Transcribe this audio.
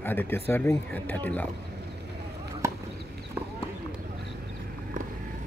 Aditya serving at 30 love.